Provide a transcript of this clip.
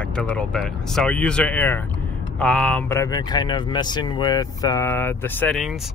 A little bit. So user error. But I've been kind of messing with the settings.